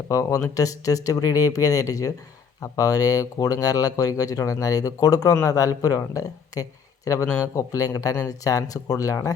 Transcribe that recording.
അപ്പോൾ ഒന്ന് test breed ചെയ്യിപ്പിക്കാന്ന് വിചാരിച്ചു. അപ്പോൾ അവർ കൂടും കാര്യങ്ങളൊക്കെ ഒരുക്കി വെച്ചിട്ടുണ്ട്. എന്നാലും ഇത് കൊടുക്കണമെന്ന താല്പര്യമുണ്ട്. ഓക്കെ, ചിലപ്പോൾ നിങ്ങൾക്ക് ഒപ്പലൈൻ കിട്ടാൻ ചാൻസ് കൂടുതലാണ്.